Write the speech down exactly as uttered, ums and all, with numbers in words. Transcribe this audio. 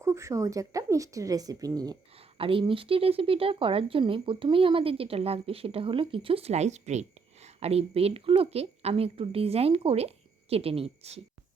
খুব সহজ একটা মিষ্টির রেসিপি নিয়ে। আর এই মিষ্টির রেসিপিটা করার জন্যই প্রথমেই আমাদের যেটা লাগবে সেটা হলো কিছু স্লাইস ব্রেড। আর এই ব্রেডগুলোকে আমি একটু ডিজাইন করে কেটে নিচ্ছি।